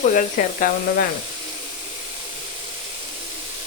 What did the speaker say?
ചേർക്കാവുന്നതാണ്.